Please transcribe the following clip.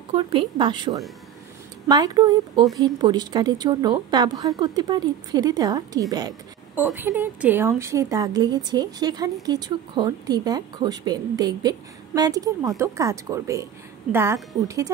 করবে বাসন। Microwave oven পরিষ্কারের জন্য ব্যবহার করতে পারেন ফেলে দেওয়া টি ব্যাগ। ওভেনের যে অংশে দাগ লেগেছে সেখানে কিছুক্ষণ টি ব্যাগ ঘষবেন, দেখবেন ম্যাজিকের মতো কাজ করবে, দাগ উঠে।